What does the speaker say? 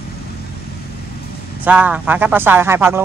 Xa, khoảng cách nó xa 2 phân luôn.